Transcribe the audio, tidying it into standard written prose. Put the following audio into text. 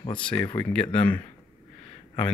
Let's see if we can get them. I mean,